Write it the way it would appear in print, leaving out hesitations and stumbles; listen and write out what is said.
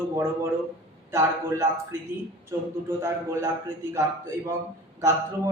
বড় বড়, তার গোলাকৃতি, চোখ দুটো তার গোলাকৃতি, গাত্র এবং গাত্র।